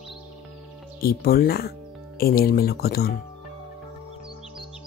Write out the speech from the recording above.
Y ponla en el melocotón.